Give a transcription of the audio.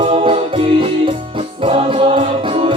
Слава.